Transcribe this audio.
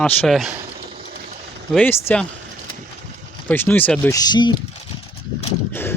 Наше листя, почнуться дощі.